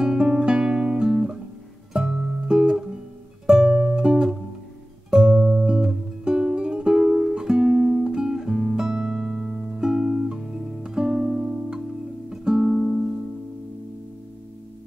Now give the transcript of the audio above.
(no speech)